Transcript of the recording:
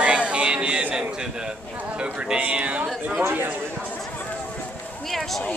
Grand Canyon and to the Hoover Dam. We actually.